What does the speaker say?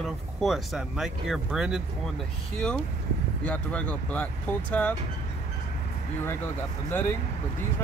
And of course, that Nike Air branding on the heel. You got the regular black pull tab. You regular got the netting, but these